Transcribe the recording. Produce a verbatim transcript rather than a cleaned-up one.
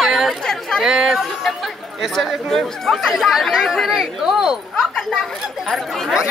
Yes. Yes. Go.